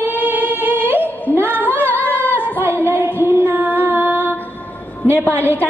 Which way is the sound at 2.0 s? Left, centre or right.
Left.